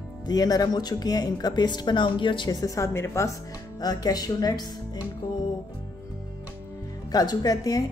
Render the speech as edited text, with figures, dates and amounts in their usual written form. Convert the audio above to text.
ये नरम हो चुकी हैं, इनका पेस्ट बनाऊंगी। और 6 से 7 मेरे पास कैश्यू नट्स, इनको काजू कहते हैं।